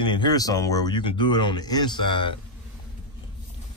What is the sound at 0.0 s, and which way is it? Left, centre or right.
Speech, centre.